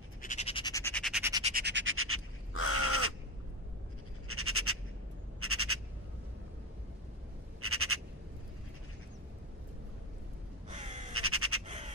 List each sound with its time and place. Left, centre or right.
0.2 s squawk: left; by 1.2 s centre
1.4 s scratch: right
2.5 s crow: left
4.3 s a sound: right
5.4 s frog: right
7.6 s frog: right
10.7 s crow: right
11.1 s crow: right
11.6 s scratch: right